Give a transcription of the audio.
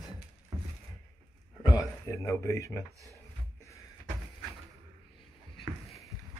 Right, there's no basement.